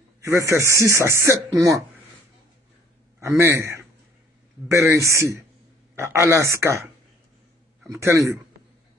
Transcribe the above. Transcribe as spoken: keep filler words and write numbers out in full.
Je vais faire six à sept mois à mer, Bering Sea, à Alaska. I'm telling you.